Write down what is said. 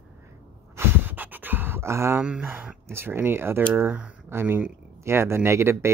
Is there any other, I mean, yeah, the negative